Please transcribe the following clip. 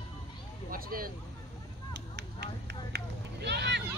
Watch it in.